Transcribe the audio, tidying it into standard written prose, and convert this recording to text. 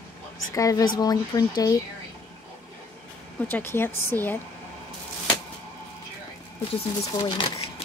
It's got a visible ink print date, which I can't see it, which is invisible ink.